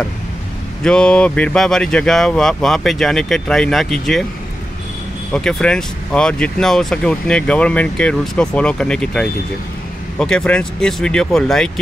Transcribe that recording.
जो भीड़भाड़ वाली जगह वहाँ पे जाने के ट्राई ना कीजिए। ओके फ्रेंड्स, और जितना हो सके उतने गवर्नमेंट के रूल्स को फॉलो करने की ट्राई कीजिए। ओके फ्रेंड्स, इस वीडियो को लाइक।